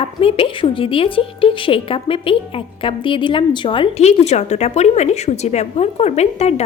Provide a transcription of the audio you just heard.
Cup মেপে সুজি দিয়েছি, ঠিক সেই কাপ মেপেই 1 কাপ দিয়ে দিলাম জল। ঠিক যতটা পরিমাণে সুজি ব্যবহার করবেন তার